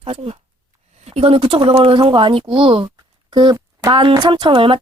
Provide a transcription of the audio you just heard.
짜증나. 이거는 9,900원으로 산 거 아니고 그 13,000 얼마.